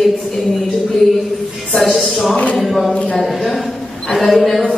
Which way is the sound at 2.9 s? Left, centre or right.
Left.